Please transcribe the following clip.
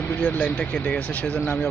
ভিডিওর লাইনটা কেটে গেছে, সেজন্য আমি।